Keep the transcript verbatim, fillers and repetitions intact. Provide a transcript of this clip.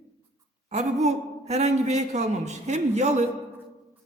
Abi bu herhangi bir ek almamış. Hem yalı.